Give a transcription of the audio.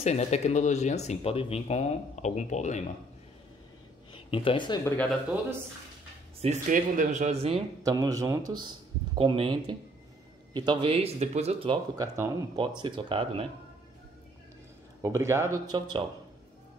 Sei, né? Tecnologia assim, pode vir com algum problema. Então é isso aí, obrigado a todos. Se inscrevam, dê um joinha, tamo juntos, comentem. E talvez depois eu troque o cartão, pode ser trocado, né? Obrigado, tchau, tchau.